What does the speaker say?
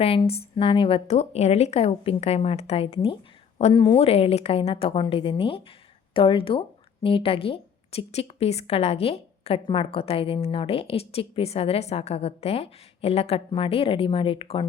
Friends, ನಾನಿವತ್ತು ಎರಳಿಕಾಯಿ ಉಪ್ಪಿನಕಾಯಿ ಮಾಡ್ತಾಯಿದ್ದೀನಿ. ಒಂದು 3 ಎರಳಿಕಾಯಿನ ತೊಗೊಂಡಿದ್ದೀನಿ. ತೊಳೆದು ನೀಟಾಗಿ ಚಿಕ್ಕ ಚಿಕ್ಕ ಪೀಸ್ಗಳಾಗಿ ಕಟ್ ಮಾಡ್ಕೋತಾ ಇದ್ದೀನಿ ನೋಡಿ. ಇಷ್ಟು ಚಿಕ್ಕ ಪೀಸ್ ಆದರೆ ಸಾಕಾಗುತ್ತೆ. ಎಲ್ಲ ಕಟ್ ಮಾಡಿ ರೆಡಿ ಮಾಡಿ ಇಟ್ಕೊಂಡು.